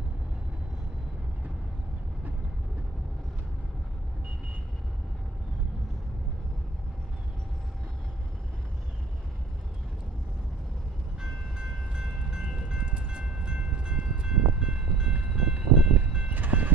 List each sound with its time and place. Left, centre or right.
11.1 s train: right
15.5 s music: right
16.3 s music: right